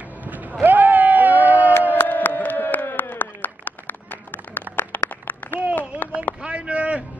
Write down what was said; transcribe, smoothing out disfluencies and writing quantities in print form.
So, und um keine